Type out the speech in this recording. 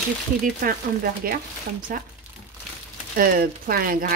J'ai pris des pains hamburgers comme ça. Pain.